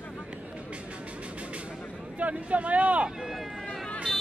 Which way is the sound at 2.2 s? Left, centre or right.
Right.